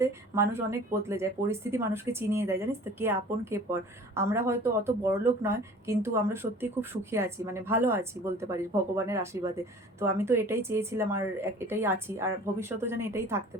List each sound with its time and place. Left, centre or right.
0.0 s speech: centre